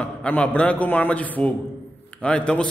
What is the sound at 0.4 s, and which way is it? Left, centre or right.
A man's voice, left.